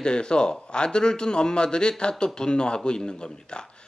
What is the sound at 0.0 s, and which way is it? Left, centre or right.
Speech, left.